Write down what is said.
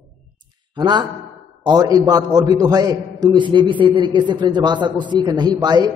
है ना। और एक बात और भी तो है, तुम इसलिए भी सही तरीके से फ्रेंच भाषा को सीख नहीं पाए।